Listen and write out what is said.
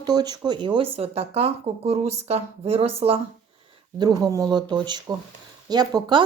Лоточку, і ось отака кукурузка виросла в другому лоточку. Я показую.